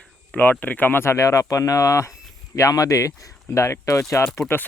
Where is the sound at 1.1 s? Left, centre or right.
Left.